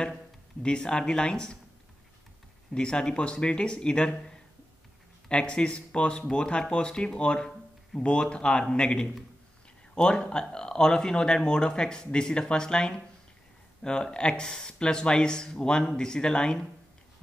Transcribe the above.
These are the lines, these are the possibilities. Either x is both are positive or both are negative. Or all of you know that mod of x, this is the first line, x plus y is 1, this is the line.